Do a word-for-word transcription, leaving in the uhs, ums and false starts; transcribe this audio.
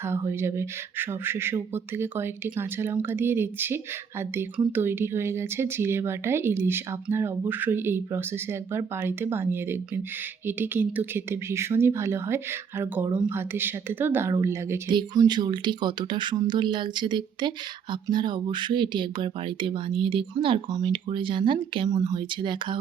খাওয়া হয়ে যাবে। সবশেষে উপর থেকে কয়েকটি কাঁচা লঙ্কা দিয়ে দিচ্ছি। আর দেখুন, তৈরি হয়ে গেছে জিরে বাটা ইলিশ। আপনারা অবশ্যই এই প্রসেসে একবার বাড়িতে বানিয়ে দেখবেন, এটি কিন্তু খেতে ভীষণই ভালো হয় আর গরম ভাতের সাথে তো দারুণ লাগে। দেখুন ঝোলটি কতটা সুন্দর লাগছে দেখতে। আপনারা অবশ্যই এটি একবার বাড়িতে বানিয়ে দেখুন আর কমেন্ট করে জানান কেমন হয়েছে। দেখা।